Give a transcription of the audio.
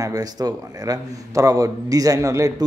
यस्तो भनेर। तर अब डिजाइनरले।